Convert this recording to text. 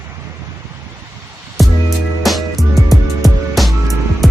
(no speech)